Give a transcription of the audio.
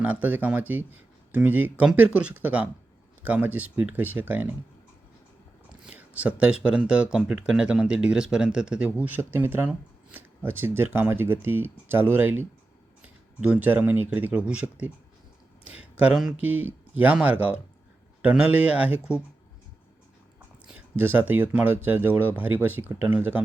आत्ताच्या कामाची तुम्ही जी कम्पेअर करू शकता कामाची स्पीड कशी आहे काय नाही. 27पर्यंत कंप्लीट करण्याचं म्हणते डिग्रसपर्यंत, तर ते होऊ शकते मित्रांनो. अशीच जर कामाची गती चालू राहिली, 2-4 महिने इकडे तिकडे होऊ शकते. कारण की या मार्गावर टनल हे आहे खूप, जसं आता यवतमाळच्या जवळ भारीपाशी टनलचं काम.